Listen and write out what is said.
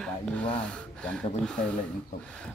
បែកយូរហើយចាំទៅវិញសេលេខទុក។